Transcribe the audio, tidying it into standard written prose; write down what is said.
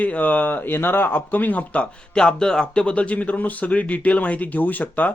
येणारा अपकमिंग हप्ता, त्या हप्त्याबद्दलची मित्रांनो सगळी डिटेल माहिती घेऊ शकता.